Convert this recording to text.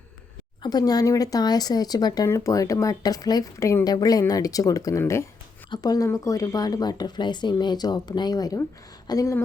അപ്പോൾ ഞാനിവിടെ താഴെ സെർച്ച് ബട്ടണിൽ പോയിട്ട് ബട്ടർഫ്ലൈ പ്രിന്റബിൾ എന്ന് അടിച്ചു കൊടുക്കുന്നുണ്ട്. അപ്പോൾ നമുക്ക് ഒരുപാട് ബട്ടർഫ്ലൈസ് ഇമേജ് ഓപ്പണായി വരും. അതിൽ നമുക്ക്